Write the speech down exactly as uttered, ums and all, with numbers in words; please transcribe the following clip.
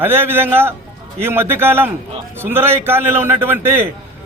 అదేవిధంగా ఈ మధ్యకాలం సుందరయ్య కాలనీలో ఉన్నటువంటి.